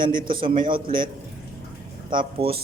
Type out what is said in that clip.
Yan dito sa may outlet. Tapos,